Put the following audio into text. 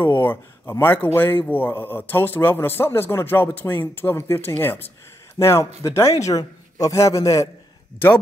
Or a microwave or a toaster oven or something that's going to draw between 12 and 15 amps. Now, the danger of having that double